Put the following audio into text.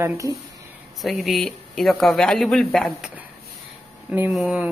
So ఇది ఒక valuable bag. మేము.